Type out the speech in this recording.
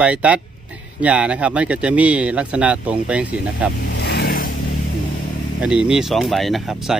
ใบตัดหญ้านะครับ มันก็จะมีลักษณะตรงไปจั่งซี้นะครับ อันนี้มีสองใบนะครับ ใส่